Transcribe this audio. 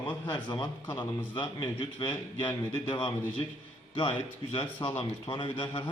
Her zaman kanalımızda mevcut ve gelmedi, devam edecek. Gayet güzel, sağlam bir tornavida. Herhangi